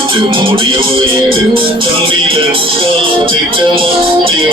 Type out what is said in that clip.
முடிவு இது. தம்பிலக்கா.